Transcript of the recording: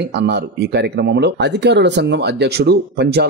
అన్నారు. ఈ కార్యక్రమంలో అధికారుల సంఘం అధ్యక్షుడు పంజాల